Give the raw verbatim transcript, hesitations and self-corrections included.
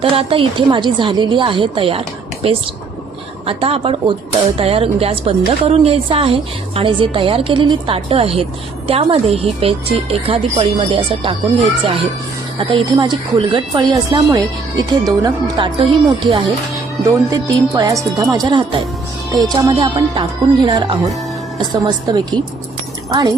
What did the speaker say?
तर आता इथे माझी झालेली आहे तयार पेस्ट. आता आपण ओत तयार गॅस बंद करून घ्यायचा आहे आणि जे तयार केलेली ताटं आहेत त्यामध्ये ही पेस्टची एखादी पळीमध्ये असं टाकून घ्यायचं आहे. आता इथे माझी खोलगट पळी असल्यामुळे इथे दोन ताटंही मोठी आहेत, दोन ते तीन पळ्यासुद्धा माझ्या राहत आहेत. तर याच्यामध्ये आपण टाकून घेणार आहोत असं मस्तपैकी आणि.